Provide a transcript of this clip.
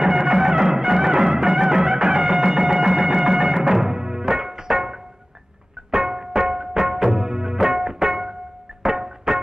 (no speech)